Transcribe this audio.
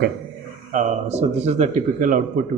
Okay, so this is the typical output.